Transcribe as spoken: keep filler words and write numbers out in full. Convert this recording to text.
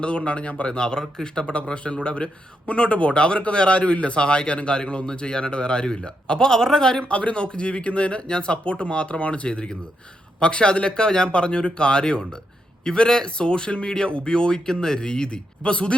കൊണ്ടാണ് ഞാൻ പറയുന്നത്, അവർക്ക് ഇഷ്ടപ്പെട്ട പ്രൊഫഷനിലൂടെ അവർ മുന്നോട്ട് പോകട്ടെ. അവർക്ക് വേറെ ആരും ഇല്ല, സഹായിക്കാനും കാര്യങ്ങളൊന്നും ചെയ്യാനായിട്ട് വേറെ ആരുമില്ല. അപ്പോൾ അവരുടെ കാര്യം അവർ നോക്കി ജീവിക്കുന്നതിന് ഞാൻ സപ്പോർട്ട് മാത്രമാണ് ചെയ്തിരിക്കുന്നത്. പക്ഷെ അതിലൊക്കെ ഞാൻ പറഞ്ഞൊരു കാര്യമുണ്ട്, ഇവരെ സോഷ്യൽ മീഡിയ ഉപയോഗിക്കുന്ന രീതി. ഇപ്പൊ സുധി.